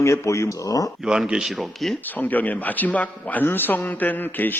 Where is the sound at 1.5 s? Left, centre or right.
Centre.